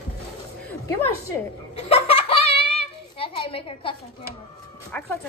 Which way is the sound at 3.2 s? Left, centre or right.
Centre.